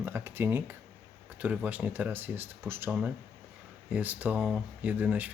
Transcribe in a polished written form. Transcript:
Actinic, który właśnie teraz jest puszczony. Jest to jedyne